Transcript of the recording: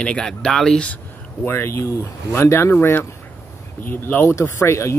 And they got dollies where you run down the ramp, you load the freight, or you